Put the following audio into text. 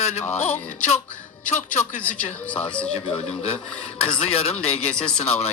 Ölüm. O Ani. çok çok çok üzücü. Sarsıcı bir ölümdü. Kızı yarın LGS sınavına